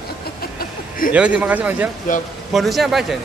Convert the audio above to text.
Ya wes, terima kasih, Mas Jal. Siap. Bonusnya apa aja nih?